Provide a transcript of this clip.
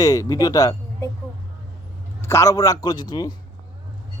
ভিডিওটা? দেখো। কার ওপর রাগ করেছো তুমি?